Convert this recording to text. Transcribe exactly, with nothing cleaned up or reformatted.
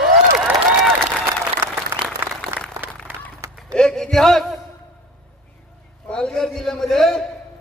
एक इतिहास पालघर जिल्ह्यामध्ये.